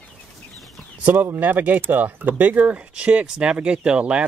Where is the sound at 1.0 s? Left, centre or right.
Right.